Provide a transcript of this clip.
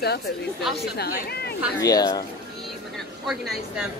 At least, though. She's not like, Yeah. We're gonna organize them.